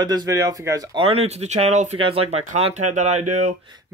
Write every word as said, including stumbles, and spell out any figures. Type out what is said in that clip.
This video, if you guys are new to the channel, if you guys like my content that I do,